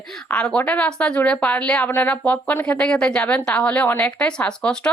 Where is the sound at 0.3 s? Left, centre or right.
Centre.